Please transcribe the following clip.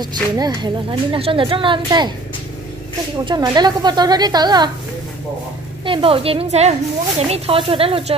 Chị nữa hay là mình cho nó trong nó mình cái cũng cho nó đây là có bao tôi ra đi tới à. Em bảo gì mình sẽ muốn cái gì mình thò cho đó luôn.